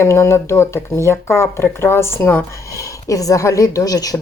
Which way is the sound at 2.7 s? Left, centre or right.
Left.